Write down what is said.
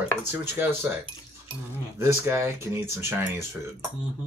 Let's see what you got to say. This guy can eat some Chinese food.